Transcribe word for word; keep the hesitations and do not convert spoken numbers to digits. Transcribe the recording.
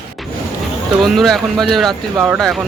তো বন্ধুরা, এখন বাজে রাত্রির বারোটা। এখন।